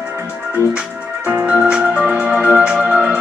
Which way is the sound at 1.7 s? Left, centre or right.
Centre.